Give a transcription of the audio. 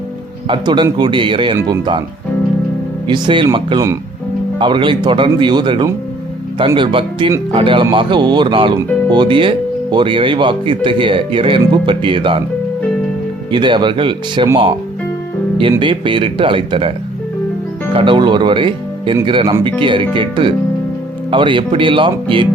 அத்துடன் கூடிய இறை அன்பும் தான். இஸ்ரேல் மக்களும் அவர்களை தொடர்ந்து யூதர்களும் தங்கள் பக்தியின் அடையாளமாக ஒவ்வொரு நாளும் ஓதிய ஒரு இறைவாக்கு இத்தகைய இறையன்பு பற்றியதான். இதை அவர்கள் ஷெமா என்றே பெயரிட்டு அழைத்தனர். கடவுள் ஒருவரே என்கிற நம்பிக்கை அறிக்கையிட்டு அவரை எப்படியெல்லாம்